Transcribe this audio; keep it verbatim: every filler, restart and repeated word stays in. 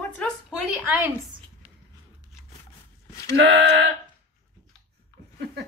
Los, hol die Eins. Nö.